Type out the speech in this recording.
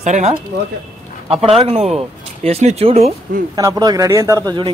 సరేనా? ఓకే. అప్పటి వరకు నువ్వు యష్ని చూడు, కానీ అప్పటి వరకు రెడీ అయిన తర్వాత చూడు.